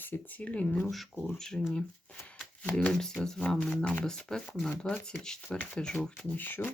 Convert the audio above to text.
Всі цілі неушкоджені. Дивимося з вами на безпеку на 24 жовтня. Що